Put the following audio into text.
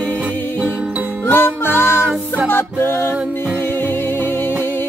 Lama Sabatani.